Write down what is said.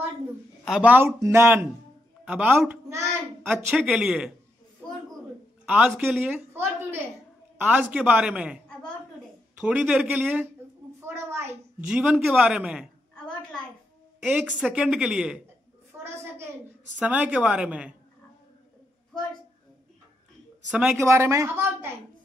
About none. About none. अच्छे के लिए। For good. आज के लिए। For today. आज के बारे में। About today. थोड़ी देर के लिए। For a while. जीवन के बारे में। About life. एक सेकंड के लिए। For a second. समय के बारे में। For समय के बारे में। About time.